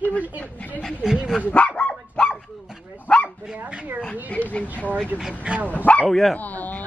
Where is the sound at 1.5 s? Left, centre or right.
Left.